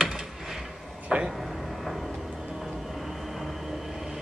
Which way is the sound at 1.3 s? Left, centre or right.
Centre.